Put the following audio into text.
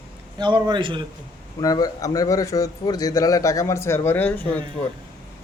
আমার বাড়ি শরীয়তপুর। আপনার বাড়ি সৈয়দপুর, যে দালালে টাকা মারছে এর বাড়ি সৈয়দপুর।